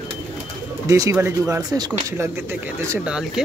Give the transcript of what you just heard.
देसी वाले जुगाड़ से इसको छिड़क देते कहते से डाल के।